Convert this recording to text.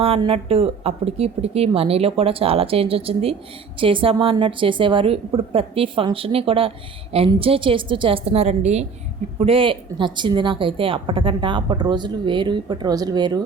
అన్నట్టు అప్పటికి ఇప్పటికి మనీలో కూడా చాలా చేంజ్ వచ్చింది. చేసామా అన్నట్టు చేసేవారు. ఇప్పుడు ప్రతి ఫంక్షన్ని కూడా ఎంజాయ్ చేస్తూ చేస్తున్నారండి. ఇప్పుడే నచ్చింది నాకైతే. అప్పటికంటా అప్పటి రోజులు వేరు, ఇప్పటి రోజులు వేరు.